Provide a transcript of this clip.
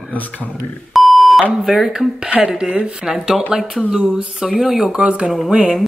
That's kind of weird. I'm very competitive and I don't like to lose, so you know your girl's gonna win.